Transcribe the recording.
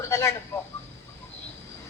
കൂടുതലാണ് ഇപ്പോ.